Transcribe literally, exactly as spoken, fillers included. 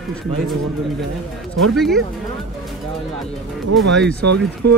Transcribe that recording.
भाई सौ रुपये में क्या है? सौ रुपये की? ओ भाई सौ की तो।